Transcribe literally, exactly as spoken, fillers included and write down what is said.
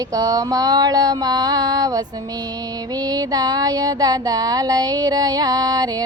કમળમાં વસમી વિદાય દાદા લઈ રહ્યા રે.